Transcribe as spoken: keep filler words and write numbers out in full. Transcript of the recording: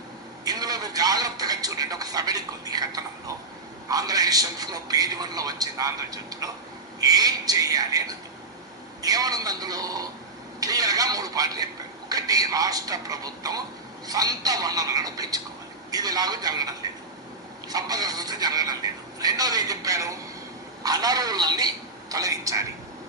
ఇందులో మీరు జాగ్రత్తగా చూడండి, ఒక సబెడిక్ ఉంది ఈ కథనంలో, ఆంధ్ర ఎడిషన్స్ లో పేజ్ వన్ లో వచ్చింది ఆంధ్రజ్యోతిలో. ఏం చెయ్యాలి అని ఉంది. ఏమనుంది అందులో? క్లియర్ గా మూడు పాయింట్లు చెప్పారు. ఒకటి, రాష్ట్ర ప్రభుత్వం సొంత వనరులను పెంచుకోవాలి. ఇది ఎలాగో జరగడం లేదు, సంపద సృష్టి జరగడం లేదు. రెండోది ఏం చెప్పారు? అనర్హులన్నీ తొలగించాలి.